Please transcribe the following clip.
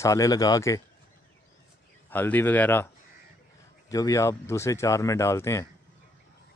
मसाले लगा के, हल्दी वगैरह जो भी आप दूसरे अचार में डालते हैं।